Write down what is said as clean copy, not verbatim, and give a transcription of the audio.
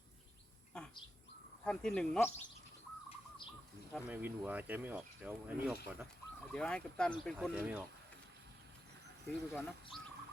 อ่ะ ท่านที่หนึ่งเนาะ ทำไมวินหัวหายใจไม่ออก เดี๋ยวอันนี้ออกก่อนนะ เดี๋ยวให้กัปตันเป็นคน หายใจไม่ออก ถือไปก่อนเนาะ